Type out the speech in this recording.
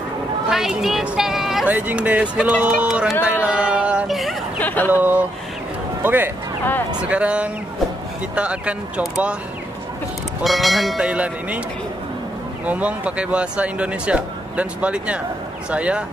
Taijin desu. Taijin desu. Hello orang Thailand. Halo. Oke, sekarang kita akan coba orang-orang Thailand ini ngomong pakai bahasa Indonesia dan sebaliknya, saya.